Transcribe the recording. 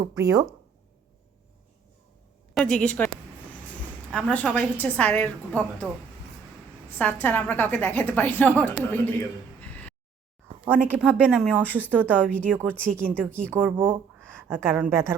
প্রিয়। জিজ্ঞেস করে, আমরা সবাই হচ্ছে স্যারের ভক্ত, স্যার ছাড়া আমরা কাউকে দেখাতে পারি না অর্থোপেডিক। অনেকে ভাববেন আমি অসুস্থ তাও ভিডিও করছি, কিন্তু কি করব, কারণ ব্যথার।